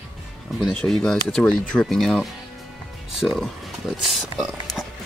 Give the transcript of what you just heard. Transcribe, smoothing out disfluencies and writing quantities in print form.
I'm gonna show you guys. It's already dripping out. So let's.